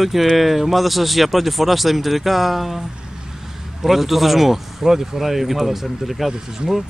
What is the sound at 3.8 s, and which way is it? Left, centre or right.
Speech, centre.